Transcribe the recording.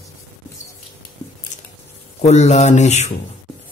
কল্যাণেশু।